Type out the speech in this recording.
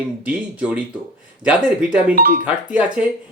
D জড়িত। যাদের vitamin D ঘাটতি আছে।